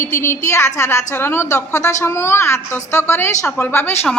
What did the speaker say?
রীতিনীতি, আচার আচরণ ও দক্ষতাসমূহ আত্মস্থ করে সফলভাবে।